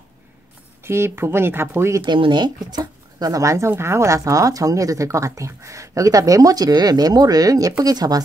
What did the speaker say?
뒤 부분이 다 보이기 때문에, 그쵸? 그거는 완성 다 하고 나서 정리해도 될 것 같아요. 여기다 메모를 예쁘게 접어서.